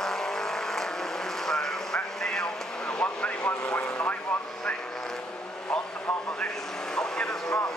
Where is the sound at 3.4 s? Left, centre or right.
Left.